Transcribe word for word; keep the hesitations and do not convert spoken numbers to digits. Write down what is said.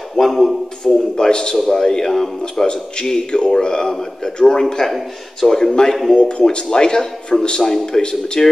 One will form the basis of a, um, I suppose, a jig or a, um, a, a drawing pattern, so I can make more points later from the same piece of material.